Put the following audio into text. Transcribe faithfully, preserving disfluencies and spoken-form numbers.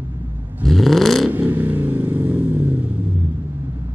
(no speech)